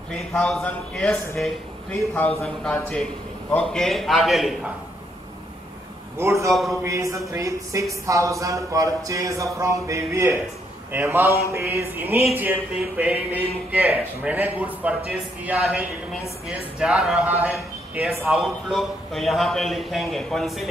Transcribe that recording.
3000 cash है, 3000 का check है। ओके, आगे लिखा goods of rupees 6,000 purchase from Divyesh, amount is immediately paid in cash. मैंने गुड्स परचेज किया है, it means cash जा रहा है, कैश आउटफ्लो, तो यहाँ पे लिखेंगे कौन सी।